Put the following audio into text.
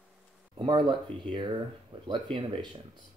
Omar Lutfi here with Lutfi Innovations.